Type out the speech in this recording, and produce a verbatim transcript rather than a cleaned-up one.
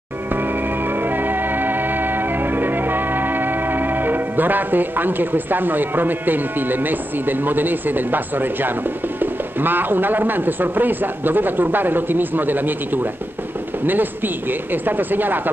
Dorate anche quest'anno e promettenti le messi del Modenese e del Basso Reggiano, ma un'allarmante sorpresa doveva turbare l'ottimismo della mietitura. Nelle spighe è stata segnalata